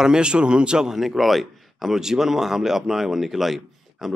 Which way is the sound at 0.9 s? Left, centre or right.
Centre.